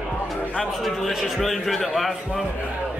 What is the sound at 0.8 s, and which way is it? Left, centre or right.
A man's voice, centre.